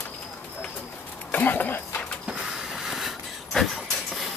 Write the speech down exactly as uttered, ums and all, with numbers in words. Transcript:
Come on, come on.